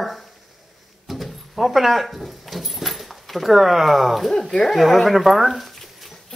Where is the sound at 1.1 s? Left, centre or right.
Centre.